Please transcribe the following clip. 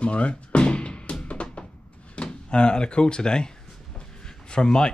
Tomorrow. I had a call today from Mike.